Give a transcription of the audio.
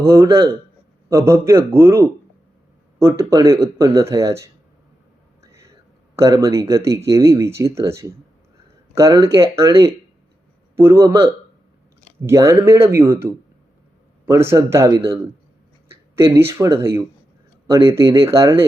ભવના અભવ્ય ગુરુ ઊંટપણે ઉત્પન્ન થયા છે. કર્મની ગતિ કેવી વિચિત્ર છે! કારણ કે આણે પૂર્વમાં જ્ઞાન મેળવ્યું હતું, પણ શ્રદ્ધા વિનાનું. તે નિષ્ફળ થયું અને તેને કારણે.